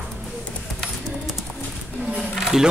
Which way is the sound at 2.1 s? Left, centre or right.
Centre.